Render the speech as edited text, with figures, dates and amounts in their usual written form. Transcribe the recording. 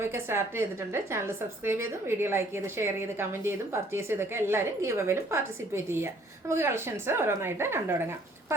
ഒക്കെ സ്റ്റാർട്ട് ചെയ്തിട്ടുണ്ട്. Channel subscribe ചെയ്തും വീഡിയോ ലൈക്ക് ചെയ്ത് ഷെയർ ചെയ്ത് കമൻറ്റ് ചെയ്തും പർച്ചേസ് ചെയ്തൊക്കെ എല്ലാവരും ഗീവ് അവേലും പാർട്ടിസിപ്പേറ്റ് ചെയ്യുക. നമുക്ക് കളക്ഷൻസ് ഓരോന്നായിട്ട് കണ്ടു തുടങ്ങാം.